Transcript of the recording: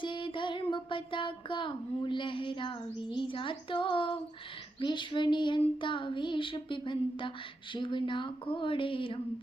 ધર્મ પતાકા હું લહેરાવી જાતો, વિશ્વનિયંતા વિશ્વ પિબંતા શિવના ખોડે રમતો.